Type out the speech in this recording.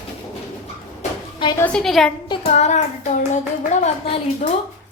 ഐനോസിന് 2 കാറാണ് കേട്ടോ ഉള്ളത്. ഇവിടെ വന്നാൽ ഇതും.